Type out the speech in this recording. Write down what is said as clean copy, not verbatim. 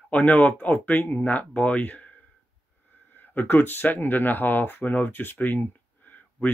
I know I've beaten that by a good second and a half when I've just been